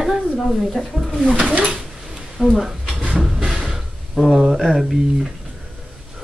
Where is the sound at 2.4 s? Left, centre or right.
Centre.